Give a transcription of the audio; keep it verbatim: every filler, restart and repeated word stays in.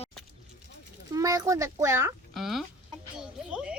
엄마 이거 내 거야. 응?